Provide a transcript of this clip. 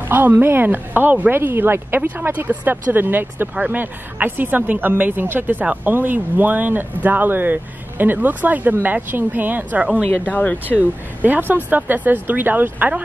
Oh man, already, like every time I take a step to the next department, I see something amazing. Check this out, only $1. And it looks like the matching pants are only $1 too. They have some stuff that says $3. I don't